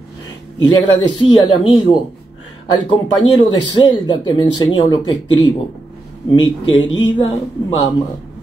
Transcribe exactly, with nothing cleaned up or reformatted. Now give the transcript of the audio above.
Y le agradecí al amigo, al compañero de celda que me enseñó lo que escribo, mi querida mamá.